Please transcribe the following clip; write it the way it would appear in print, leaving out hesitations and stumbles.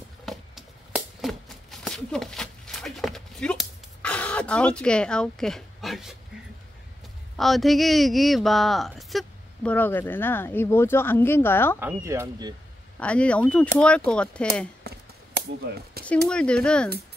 뒤로. 아, 뒤로. 9개, 9개. 아, 되게 이게 막 습, 뭐라고 해야 되나? 이 뭐죠? 안개인가요? 안개, 안개. 아니, 엄청 좋아할 것 같아. 뭐가요? 식물들은.